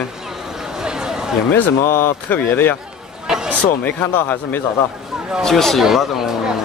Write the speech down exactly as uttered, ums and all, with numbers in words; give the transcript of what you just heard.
也没什么特别的呀，是我没看到还是没找到？就是有那种。